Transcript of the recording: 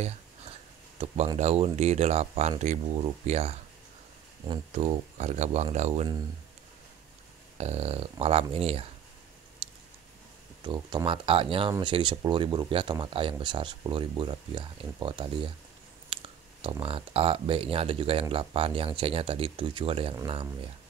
Ya. Untuk bawang daun di Rp8.000 untuk harga bawang daun malam ini ya. Untuk tomat A nya masih di Rp10.000, tomat A yang besar Rp10.000 info tadi ya. Tomat A, B nya ada juga yang 8, yang C nya tadi 7, ada yang 6 ya.